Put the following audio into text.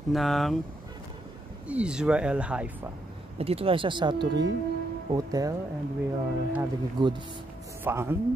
Ng Israel Haifa. Nandito tayo sa Satu'li Hotel and we are having a good fun.